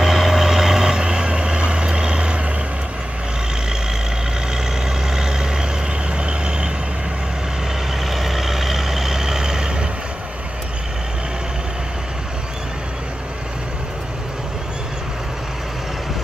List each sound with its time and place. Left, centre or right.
0.0 s vehicle: centre
5.1 s vehicle: centre
8.0 s vehicle: centre